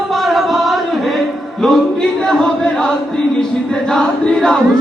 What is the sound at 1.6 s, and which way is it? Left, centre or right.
Chant, centre.